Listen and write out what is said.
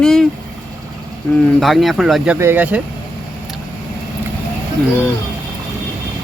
ভাগ্নি এখন লজ্জা পেয়ে গেছে।